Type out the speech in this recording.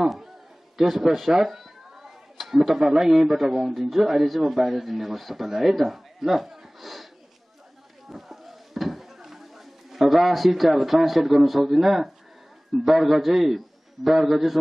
त्यस पश्चात म तपाईँहरूलाई यहीँबाट वाङ दिन्छु। अहिले चाहिँ म बाहिर दिने गर्छु तपाईँलाई है त। ल, राशि चाहिँ अब ट्रान्सलेट गर्नु सक्दिनँ, वर्ग चाहिँ।